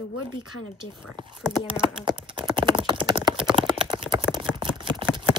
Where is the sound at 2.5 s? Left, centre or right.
Centre.